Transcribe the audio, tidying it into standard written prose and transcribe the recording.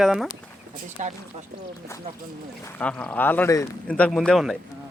కదన్నా? అది starting first చిన్నప్పుడు. ఆహా, ఆల్రెడీ ఇంతకు ముందే ఉన్నాయి.